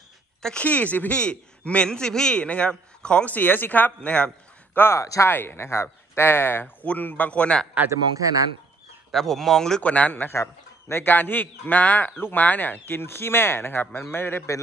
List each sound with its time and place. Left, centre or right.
0.4 s speech: centre
0.7 s speech: left
4.7 s speech: left
5.0 s speech: left
5.3 s speech: left
9.1 s speech: centre
9.8 s speech: left
10.3 s speech: left